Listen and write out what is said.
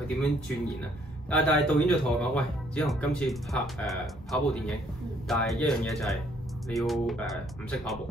點樣鑽研啊？啊！但係導演就同我講，喂，子雄今次拍跑步電影，但係一樣嘢就係你要唔識跑步。